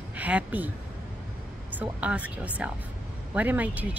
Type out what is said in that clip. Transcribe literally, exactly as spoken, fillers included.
Happy. So ask yourself, what am I teaching?